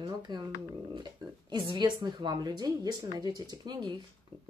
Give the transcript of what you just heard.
Известных вам людей. Если найдете эти книги, их